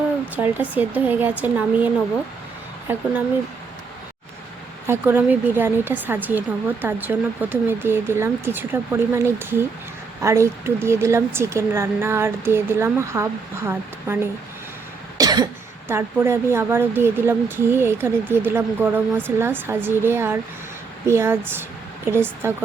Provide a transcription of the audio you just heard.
চালটা সেদ্ধ হয়ে গেছে, নামিয়ে নেবো। এখন আমি বিরিয়ানিটা সাজিয়ে নেবো। তার জন্য প্রথমে দিয়ে দিলাম কিছুটা পরিমাণে ঘি, আর একটু দিয়ে দিলাম চিকেন রান্না, আর দিয়ে দিলাম হাফ ভাত মানে। তারপরে আমি আবারও দিয়ে দিলাম ঘি, এখানে দিয়ে দিলাম গরম মশলা, সাজিরে আর পেঁয়াজ বেরেস্তা।